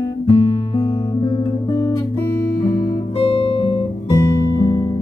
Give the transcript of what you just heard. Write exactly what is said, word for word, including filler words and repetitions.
(no speech)